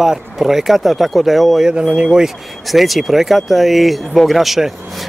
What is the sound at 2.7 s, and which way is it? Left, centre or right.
Speech, centre.